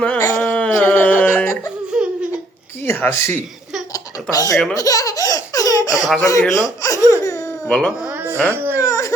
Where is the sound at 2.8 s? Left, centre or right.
Left.